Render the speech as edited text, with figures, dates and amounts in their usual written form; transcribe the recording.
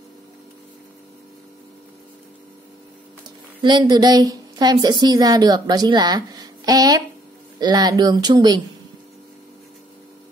Lên từ đây các em sẽ suy ra được đó chính là EF là đường trung bình.